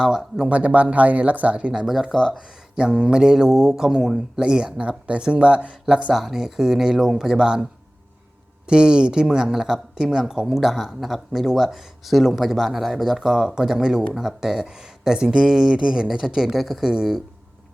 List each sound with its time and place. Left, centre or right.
0.0 s speech: centre
0.5 s speech: right
1.7 s speech: centre
6.1 s speech: centre
8.6 s speech: centre